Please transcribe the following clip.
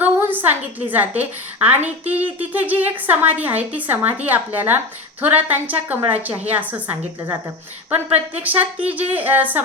रंगवून सांगितली जाते आणि ती तिथे जी एक समाधी आहे ती समाधी आपल्याला थोरातांच्या कमळाची आहे असं सांगितलं जातं. पण प्रत्यक्षात ती जी